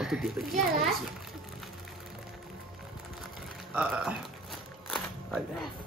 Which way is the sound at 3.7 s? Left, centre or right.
Centre.